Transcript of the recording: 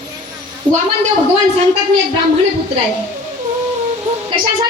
वामनदेव भगवान सांगतात, मी एक ब्राह्मण पुत्र आहे. कशासाठी?